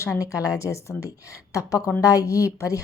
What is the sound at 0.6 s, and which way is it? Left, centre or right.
A woman's voice, left.